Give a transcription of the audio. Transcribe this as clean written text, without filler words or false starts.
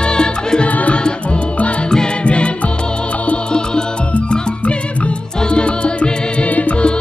Ekwela ka ụwa lere m.